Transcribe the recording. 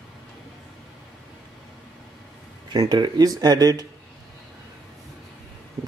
Printer is added.